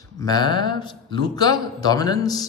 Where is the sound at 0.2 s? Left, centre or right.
Centre.